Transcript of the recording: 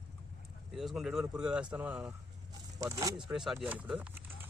ఇది వేసుకుంటే ఎటువంటి పురుగు వేస్తాను పోద్ది. స్ప్రే స్టార్ట్ చేయాలి ఇప్పుడు.